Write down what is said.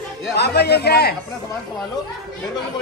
पापा ये क्या है? अपना सामान संभालो। मेरे को।